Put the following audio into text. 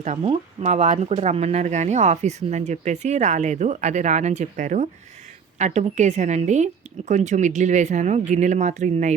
వెళ్తాము. మా వారిని కూడా రమ్మన్నారు కానీ ఆఫీస్ ఉందని చెప్పేసి రాలేదు, అదే రానని చెప్పారు. అట్టుముక్కేసానండి, కొంచెం ఇడ్లీలు వేసాను, గిన్నెలు మాత్రం ఇన్ని.